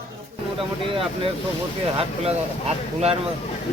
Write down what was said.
মোটামুটি আপনার সবকে হাত খোলার।